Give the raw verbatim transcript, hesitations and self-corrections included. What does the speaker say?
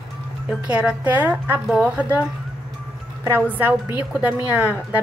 Eu quero até a borda pra usar o bico da minha, da